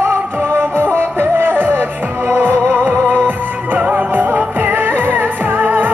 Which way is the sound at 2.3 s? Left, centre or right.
Right.